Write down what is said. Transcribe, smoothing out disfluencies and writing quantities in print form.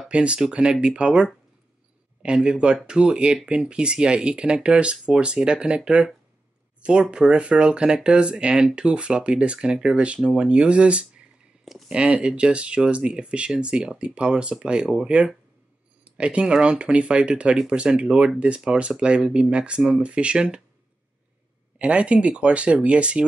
Pins to connect the power. And we've got two 8-pin PCIe connectors, 4 SATA connector, 4 peripheral connectors, and 2 floppy disk connector, which no one uses. And it just shows the efficiency of the power supply over here. I think around 25 to 30% load, this power supply will be maximum efficient. And I think the Corsair VS series